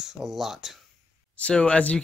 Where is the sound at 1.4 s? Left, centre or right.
Centre.